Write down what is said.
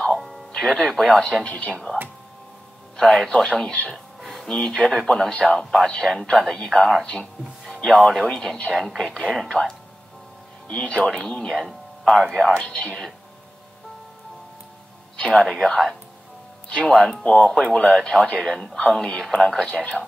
候，绝对不要先提金额。在做生意时，你绝对不能想把钱赚得一干二净，要留一点钱给别人赚。1901年2月27日，亲爱的约翰，今晚我会晤了调解人亨利·弗兰克先生。